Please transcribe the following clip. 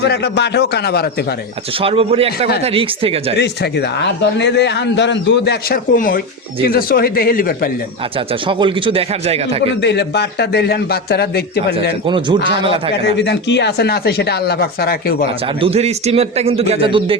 আবার একটা বাটেও কানা বাড়াতে পারে। আচ্ছা, সর্বোপরি একটা কথা, রিস্ক থেকে যায়। রিস্ক থাকে যায়। আর ধরেন এই যে এখন ধরেন দুধ একসার কম হয়, কিন্তু সহি দেখে লিবার পারলেন। আচ্ছা আচ্ছা, সকল কিছু দেখার জায়গা থাকে। কোনো দেখলে বাটটা দেখলেন, বাচ্চারা দেখতে পারলেন, কোনো ঝুট ঝামেলা থাকে না। পেটের বিধান কি আছে না আছে সেটা আল্লাহ পাক ছাড়া কেউ বলে। আচ্ছা, আর দুধের এস্টিমেটটা কিন্তু গেজা দুধ।